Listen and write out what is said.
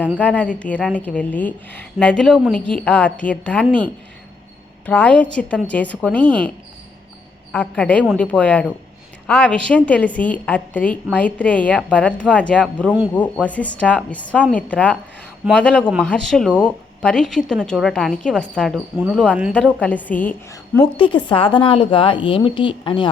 గంగానది తీరానికి వెళ్ళి నదిలో మునిగి ఆ తీర్థాన్ని ప్రాయోచిత్తం చేసుకొని అక్కడే ఉండిపోయాడు. ఆ విషయం తెలిసి అత్రి, మైత్రేయ, భరద్వాజ, భృంగు, వశిష్ఠ, విశ్వామిత్ర మొదలగు మహర్షులు పరీక్షిత్తును చూడటానికి వస్తాడు. మునులు అందరూ కలిసి ముక్తికి సాధనాలుగా ఏమిటి అని.